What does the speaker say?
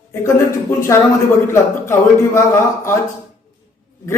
एकंदरीत चिपळूण शहरामध्ये बघितला तर कावळटी भाग हा आज.